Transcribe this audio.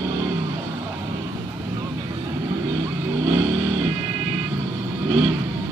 (no speech)